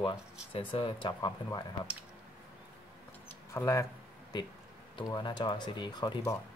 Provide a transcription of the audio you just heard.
เซ็นเซอร์จับความเคลื่อนไหวนะครับ ขั้นแรกติดตัวหน้าจอ LCD เข้าที่บอร์ด